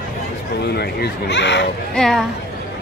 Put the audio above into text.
This balloon right here is gonna go up. Yeah.